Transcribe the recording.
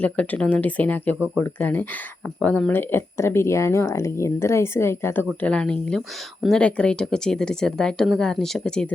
ഇട്ടിട്ടൊന്ന് ഡിസൈനാക്കിയൊക്കെ കൊടുക്കുകയാണ്. അപ്പോൾ നമ്മൾ എത്ര ബിരിയാണിയോ അല്ലെങ്കിൽ എന്ത് റൈസ് കഴിക്കാത്ത കുട്ടികളാണെങ്കിലും ഒന്ന് ഡെക്കറേറ്റൊക്കെ ചെയ്തിട്ട് ചെറുതായിട്ടൊന്ന് ഗാർണിഷൊക്കെ ചെയ്തിട്ട്.